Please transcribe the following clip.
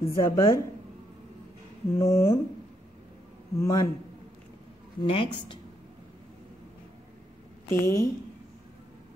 ज़बर नून मन। नेक्स्ट ते।